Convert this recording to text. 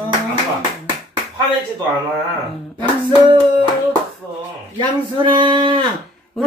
아빠 화내지도 않아. 박수. 많이 컸어. 양순아.